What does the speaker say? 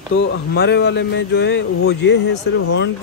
तो हमारे वाले में जो है वो ये है सिर्फ हॉर्न।